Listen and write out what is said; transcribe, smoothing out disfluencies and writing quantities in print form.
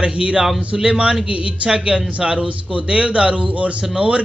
Hiram Suleman की इच्छा के अनुसार उसको देवदारू और सनोवर।